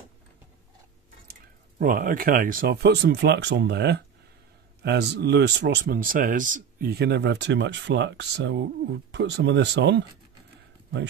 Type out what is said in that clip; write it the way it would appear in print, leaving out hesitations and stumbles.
Right, okay, so I've put some flux on there. As Louis Rossmann says, you can never have too much flux, so we'll put some of this on. Make